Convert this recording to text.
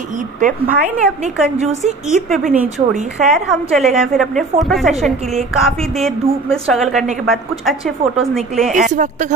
ईद पे। भाई ने अपनी कंजूसी ईद पे भी नहीं छोड़ी। खैर हम चले गए फिर अपने फोटो सेशन के लिए। काफी देर धूप में स्ट्रगल करने के बाद कुछ अच्छे फोटोज निकले। इस वक्त।